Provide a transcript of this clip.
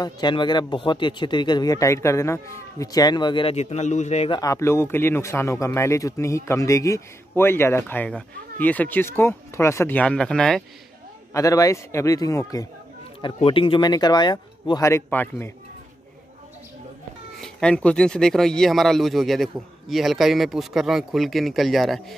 चैन वगैरह बहुत ही अच्छे तरीके से भैया टाइट कर देना, क्योंकि चैन वगैरह जितना लूज रहेगा आप लोगों के लिए नुकसान होगा, माइलेज उतनी ही कम देगी, ऑयल ज़्यादा खाएगा। तो ये सब चीज़ को थोड़ा सा ध्यान रखना है, otherwise everything okay. और कोटिंग जो मैंने करवाया वो हर एक पार्ट में। एंड कुछ दिन से देख रहा हूँ ये हमारा लूज हो गया, देखो ये हल्का भी मैं पुश कर रहा हूँ खुल के निकल जा रहा है।